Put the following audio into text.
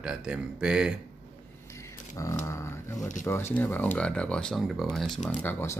Ada tempe. Apa di bawah sini apa? Oh, nggak ada, kosong. Di bawahnya semangka kosong.